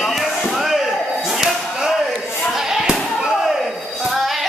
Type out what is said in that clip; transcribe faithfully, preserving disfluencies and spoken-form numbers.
Hier frei! Hier frei! Hier frei!